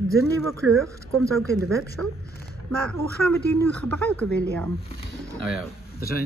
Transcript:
De nieuwe kleur, het komt ook in de webshop. Maar hoe gaan we die nu gebruiken, William? Nou ja, er zijn